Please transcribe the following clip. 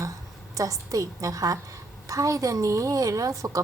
Justice นะคะไพ่เดือนนี้เรื่องสุข